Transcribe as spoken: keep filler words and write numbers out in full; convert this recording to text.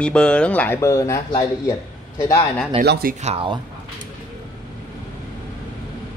มีเบอร์ตั้งหลายเบอร์นะ รายละเอียดใช้ได้นะ ไหนลองสีขาว